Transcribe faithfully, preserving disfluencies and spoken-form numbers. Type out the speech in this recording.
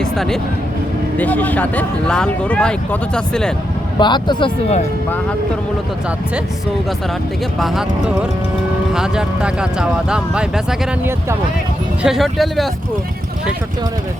পাকিস্তানের দেশির সাথে লাল গরু। ভাই, কত চাচ্ছিলেন? বাহাত্তর চাচ্ছি ভাই। বাহাত্তর মূলত চাচ্ছে। চৌগাছার হাট থেকে বাহাত্তর হাজার টাকা চাওয়া দাম। ভাই, বেচা কেনার নিয়ত কেমন? ছেষট্টি হলে বেচবো। ছেষট্টি হলে।